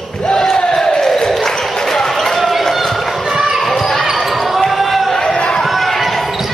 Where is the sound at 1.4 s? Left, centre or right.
Centre.